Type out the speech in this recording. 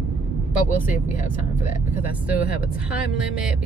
But we'll see if we have time for that because I still have a time limit.